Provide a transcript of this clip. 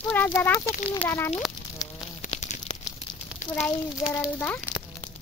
पूरा जरा से बा नानी, पूरा ही जरल बा।